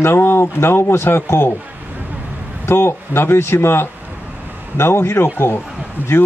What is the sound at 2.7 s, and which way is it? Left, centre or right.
Speech, left.